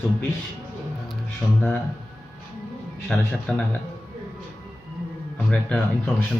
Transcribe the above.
24 সন্ধ্যা 7:30 নাগাদ আমরা একটা ইনফরমেশন।